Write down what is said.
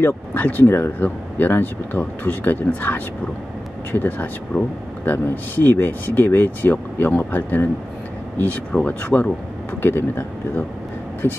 인력 할증이라 그래서 11시부터 2시까지는 40%, 최대 40%, 그 다음에 시외, 시계외 지역 영업할 때는 20%가 추가로 붙게 됩니다. 그래서 택시